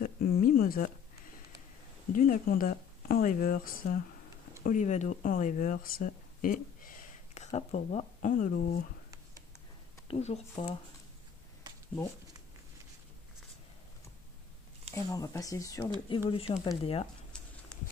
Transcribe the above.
Mimosa, Dunaconda en reverse, Olivado en reverse et Craparois en holo. Toujours pas. Bon. Et ben on va passer sur le Évolution Paldea.